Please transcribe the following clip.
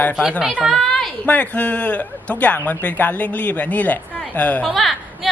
ฟ้า คิดไม่ได้ ไม่คือทุกอย่างมันเป็นการเร่งรีบแบบนี่แหละ ใช่ เออ เพราะว่าเนี่ย